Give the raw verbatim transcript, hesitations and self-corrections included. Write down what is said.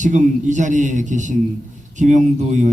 지금 이 자리에 계신 김영도 의원.